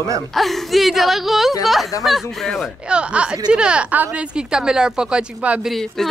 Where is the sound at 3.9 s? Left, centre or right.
Right.